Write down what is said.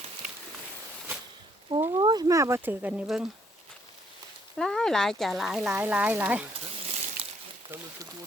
โอ้ย มาบ่ถือกันนี่เบิ่งหลายหลายจ้ะหลายหลายหลายหลาย Kan du inte gå?